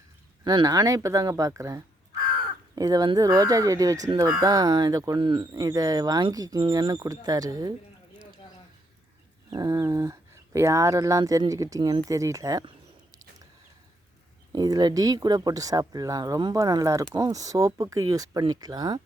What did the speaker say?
ஆனால் நானே இப்போ தாங்க பார்க்குறேன். இதை வந்து ரோஜா செடி வச்சுருந்தவர் தான் இதை வாங்கிக்கிங்கன்னு கொடுத்தாரு. இப்போ யாரெல்லாம் தெரிஞ்சுக்கிட்டீங்கன்னு தெரியல. இதில் டீ கூட போட்டு சாப்பிட்லாம், ரொம்ப நல்லாயிருக்கும். சோப்புக்கு யூஸ் பண்ணிக்கலாம்.